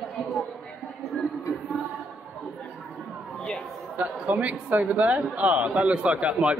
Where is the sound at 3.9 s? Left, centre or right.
Right.